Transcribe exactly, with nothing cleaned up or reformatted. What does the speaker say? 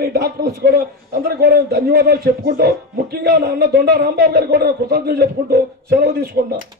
Doctors కూడా అందరికీ కూడా ధన్యవాదాలు చెప్పుకుంటూ, ముఖ్యంగా నా అన్న దొండా రాంబాబు గారికి కూడా కృతజ్ఞతలు చెప్పుకుంటూ సెలవు తీసుకుంటున్నా.